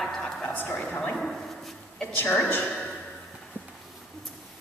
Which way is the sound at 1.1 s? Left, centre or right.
Centre.